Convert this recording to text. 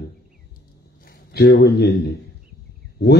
Jewe nyene.